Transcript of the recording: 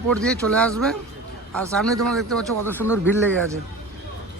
উপর দিয়ে চলে আসবে। আর সামনে তোমরা দেখতে পাচ্ছ কত সুন্দর ভিড় লেগে আছে।